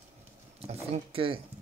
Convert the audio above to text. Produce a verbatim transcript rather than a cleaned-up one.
Affinché.